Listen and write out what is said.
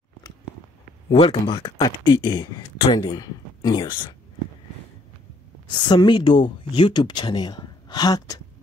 Welcome back at EA Trending News. Samidoh YouTube channel hacked.